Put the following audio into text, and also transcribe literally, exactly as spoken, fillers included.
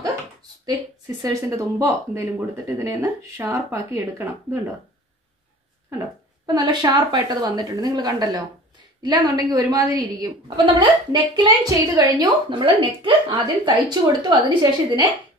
സിസേഴ്സിന്റെ തുമ്പോ എന്തെങ്കിലും കൊടുത്തിട്ട് ഇതിനെ ഒന്ന് ഷാർപ്പാക്കി എടുക്കണം. ഇതുണ്ടോ, കണ്ടോ? ഇപ്പം നല്ല ഷാർപ്പായിട്ടത് വന്നിട്ടുണ്ട്. നിങ്ങൾ കണ്ടല്ലോ. ഇല്ലാന്നുണ്ടെങ്കിൽ ഒരുമാതിരി ഇരിക്കും. അപ്പം നമ്മൾ നെക്ക് ലൈൻ ചെയ്ത് കഴിഞ്ഞു. നമ്മൾ നെക്ക് ആദ്യം തയ്ച്ചു കൊടുത്തു. അതിനുശേഷം ഇതിനെ